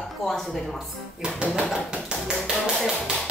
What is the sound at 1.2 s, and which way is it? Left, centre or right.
Speech, right.